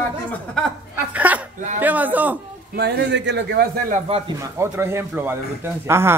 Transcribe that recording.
¿Qué pasó? Imagínense que lo que va a hacer la Fátima, otro ejemplo va de brutencia. Ajá.